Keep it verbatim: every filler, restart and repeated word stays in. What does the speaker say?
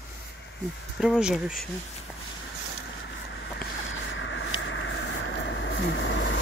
Провожающая.